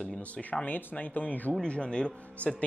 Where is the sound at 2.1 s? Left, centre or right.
Left.